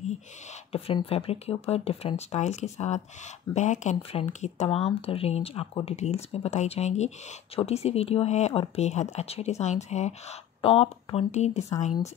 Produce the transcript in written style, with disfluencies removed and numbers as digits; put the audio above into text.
Different fabric के ऊपर different style के साथ back and front की तमाम तो रेंज आपको डिटेल्स में बताई जाएंगी। छोटी सी वीडियो है और बेहद अच्छे डिज़ाइंस है। Top 20 designs.